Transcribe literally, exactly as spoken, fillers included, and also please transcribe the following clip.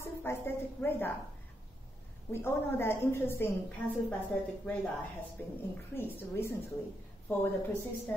Passive bistatic radar. We all know that interest in passive bistatic radar has been increased recently for the persistent.